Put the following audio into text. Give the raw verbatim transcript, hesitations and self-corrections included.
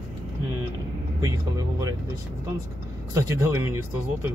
Е, Поїхали говорити десь в Гданськ. Кстати, дали мені сто злотих.